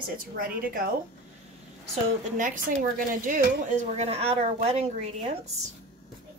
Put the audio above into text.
It's ready to go. So the next thing we're going to do is we're going to add our wet ingredients.